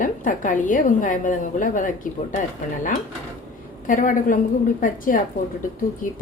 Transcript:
தக்காளியை வெங்காயம் வதங்கக்குள்ளே வதக்கி போட்டு ஆட் பண்ணலாம். கருவாடு குழம்புக்கு இப்படி பச்சையாக போட்டுட்டு தூக்கி.